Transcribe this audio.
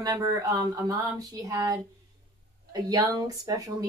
Remember a mom, she had a young special